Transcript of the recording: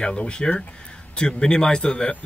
Yellow here to minimize the